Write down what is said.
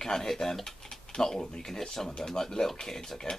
Can't hit them. Not all of them, you can hit some of them, like the little kids, I guess.